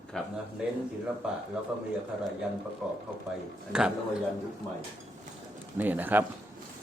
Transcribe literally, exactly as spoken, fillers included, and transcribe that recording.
ครับ นะเน้นศิลปะแล้วก็มีอักขระยันต์ประกอบเข้าไป อัน ครับ นี้เรียกว่ายันต์ยุคใหม่ นี่นะครับ